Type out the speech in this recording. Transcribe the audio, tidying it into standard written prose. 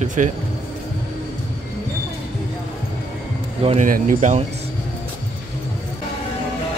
Fit. Going in at New Balance.